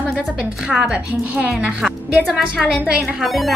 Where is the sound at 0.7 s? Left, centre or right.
Centre.